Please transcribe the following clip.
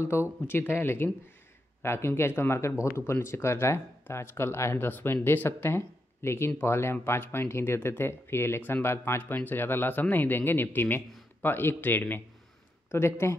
तो उचित है, लेकिन क्योंकि आजकल मार्केट बहुत ऊपर नीचे कर रहा है तो आजकल 8-10 पॉइंट दे सकते हैं, लेकिन पहले हम 5 पॉइंट ही देते थे, फिर इलेक्शन बाद 5 पॉइंट से ज़्यादा लॉस हम नहीं देंगे निफ्टी में पर एक ट्रेड में। तो देखते हैं।